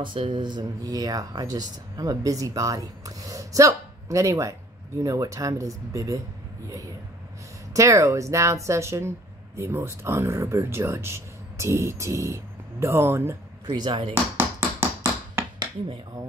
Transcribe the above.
Houses, and yeah, I'm a busy body. So, anyway, you know what time it is, baby. Yeah. Tarot is now in session. The most honorable judge, T.T. Dawn, presiding. You may all